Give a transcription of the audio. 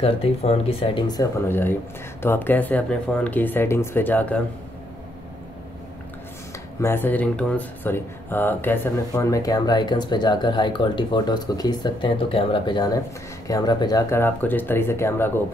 करते ही फ़ोन की सेटिंग्स से ओपन हो जाएगी। तो आप कैसे अपने फ़ोन की सेटिंग्स पे जाकर मैसेज रिंगटोन्स कैसे अपने फ़ोन में कैमरा आइकन्स पे जाकर high quality photos को खींच सकते हैं। तो कैमरा पे जाना है, कैमरा पे जाकर आपको जिस तरीके से कैमरा को।